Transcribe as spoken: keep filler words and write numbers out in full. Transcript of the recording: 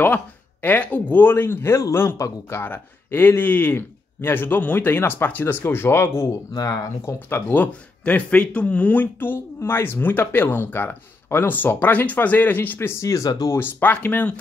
É o Golem Relâmpago, cara. Ele me ajudou muito aí nas partidas que eu jogo na, no computador. Tem um efeito muito, mas muito apelão, cara. Olha só, pra gente fazer ele, a gente precisa do Sparkman.